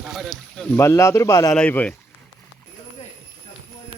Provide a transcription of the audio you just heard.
വല്ലാത്തൊരു ബലാലായി പോയി.